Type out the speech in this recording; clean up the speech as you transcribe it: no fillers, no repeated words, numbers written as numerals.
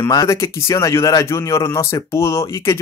De que quisieron ayudar a Junior no se pudo y que